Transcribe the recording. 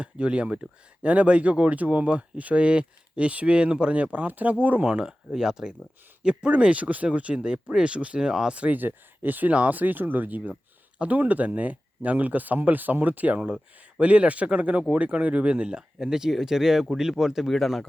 ജോലി ചെയ്യാൻ പറ്റും. ഞാൻ ബൈക്കൊക്കെ ഓടിച്ചു പോകുമ്പോൾ ഈശോയെ യേശുവേ എന്ന് പറഞ്ഞ് പ്രാർത്ഥനാപൂർവ്വമാണ് യാത്ര ചെയ്യുന്നത്. എപ്പോഴും യേശുക്രിസ്തുവിനെക്കുറിച്ച് ചിന്ത, എപ്പോഴും യേശുക്രിസ്തുവിനെ ആശ്രയിച്ച്, യേശുവിനെ ആശ്രയിച്ചുകൊണ്ടൊരു ജീവിതം. അതുകൊണ്ട് തന്നെ ഞങ്ങൾക്ക് സമ്പൽ സമൃദ്ധിയാണുള്ളത്. വലിയ ലക്ഷക്കണക്കിനോ കോടിക്കണക്കിനോ രൂപയൊന്നുമില്ല. എന്റെ ചെറിയ കുടിൽ പോലത്തെ വീടാണ്.